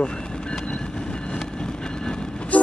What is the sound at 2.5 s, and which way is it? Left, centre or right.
Vehicle, left.